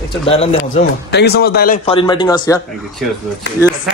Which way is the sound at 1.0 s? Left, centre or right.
Left.